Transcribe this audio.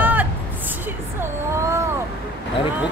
씻어. 아니.